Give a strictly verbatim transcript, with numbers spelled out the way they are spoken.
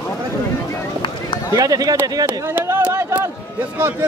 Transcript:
ঠিক আছে ঠিক আছে ঠিক আছে।